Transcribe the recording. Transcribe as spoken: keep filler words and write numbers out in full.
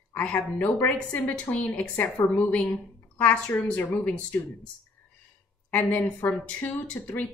I have no breaks in between except for moving classrooms or moving students. And then from two to three.